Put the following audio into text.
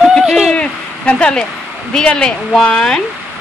Cántale, dígale, one.